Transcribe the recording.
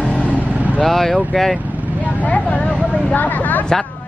Rồi ok. Sách.